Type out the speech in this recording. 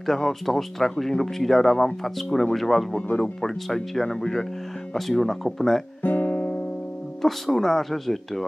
Z toho strachu, že někdo přijde a dá vám facku, nebo že vás odvedou policajti, nebo že vás někdo nakopne. To jsou nářezy, tyjo.